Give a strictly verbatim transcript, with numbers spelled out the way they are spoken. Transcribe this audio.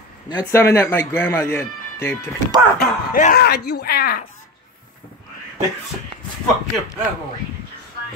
That's something that my grandma did, gave to me. Ah, you ass! It's fucking metal.